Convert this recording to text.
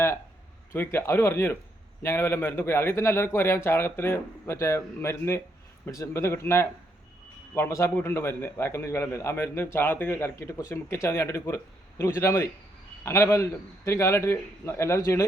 ചോദിക്കുക, അവർ പറഞ്ഞു തരും. ഞങ്ങനെ വല്ല മരുന്നൊക്കെ അല്ലെങ്കിൽ തന്നെ എല്ലാവർക്കും അറിയാം. ചാണകത്തിൽ മറ്റേ മരുന്ന് മെഡിസിൻ മരുന്ന് കിട്ടുന്ന വളമസാപ്പ് കിട്ടുന്നുണ്ട് മരുന്ന്, വായിക്കുന്ന വല്ല മരുന്ന്. ആ മരുന്ന് ചാണകത്തിൽ കലക്കിയിട്ട് കുറച്ച് മുക്കിച്ചാൽ മതി, 2 മണിക്കൂർ ഇത് കുടിച്ചിട്ടാൽ മതി. അങ്ങനെ ഇപ്പം ഇത്രയും കാലമായിട്ട് എല്ലാവരും ചെയ്യുന്നത്.